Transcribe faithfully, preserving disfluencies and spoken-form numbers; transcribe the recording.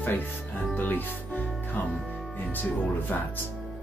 Faith and belief come into all of that?